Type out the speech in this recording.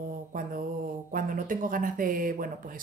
Cuando no tengo ganas de, bueno, pues